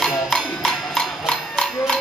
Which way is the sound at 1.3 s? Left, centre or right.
Centre.